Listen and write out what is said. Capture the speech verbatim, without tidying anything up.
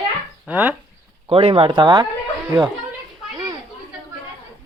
ఆ? కోడిని పడతావా? ఇగో.